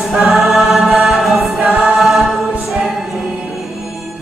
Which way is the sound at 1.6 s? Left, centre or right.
Right.